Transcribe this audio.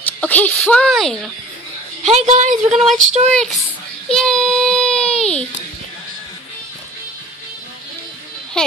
Okay, fine. Hey guys, we're gonna watch Storks! Yay! Hey.